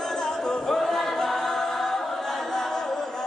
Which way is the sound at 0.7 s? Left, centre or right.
Centre.